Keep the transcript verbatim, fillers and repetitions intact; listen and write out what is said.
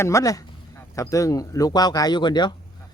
หมดเลย ครับซึ่งลูกว่าวขายอยู่คนเดียว